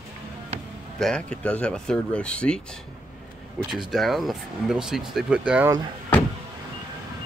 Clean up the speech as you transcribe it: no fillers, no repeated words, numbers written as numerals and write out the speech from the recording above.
Back, it does have a third row seat, which is down. The middle seats they put down.